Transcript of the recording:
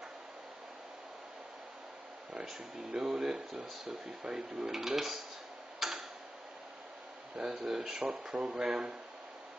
I should be loaded. So if I do a list, there's a short program.